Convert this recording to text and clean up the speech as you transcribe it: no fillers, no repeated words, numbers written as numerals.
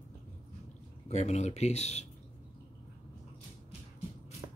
Grab another piece.